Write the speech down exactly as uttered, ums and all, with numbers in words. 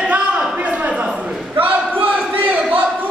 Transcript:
Tālāk pieslēdzās. Kā, ko jūs tiekat? Labi.